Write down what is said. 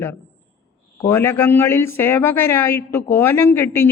കോലകങ്ങളിൽ സേവകരായിട്ടു കോലം കെട്ടി.